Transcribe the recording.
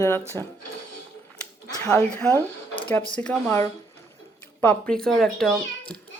লাগছে। ঝাল ঝাল ক্যাপসিকাম আর পাপরিকার একটা।